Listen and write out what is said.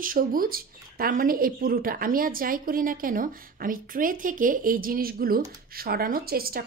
সবুজ, তার মানে এই পুরোটা আমি আর যাই করি না কেন, আমি ট্রে থেকে এই জিনিসগুলো সরানোর চেষ্টা।